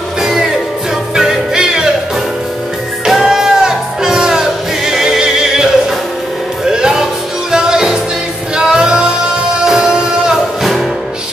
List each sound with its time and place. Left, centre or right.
0.2 s music: centre
3.1 s music: centre
10.6 s music: centre